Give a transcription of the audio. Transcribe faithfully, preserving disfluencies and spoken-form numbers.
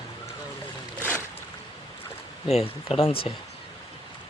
ஏ கிடந்துச்சு.